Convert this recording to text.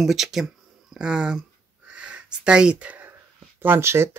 Тумбочке стоит планшет.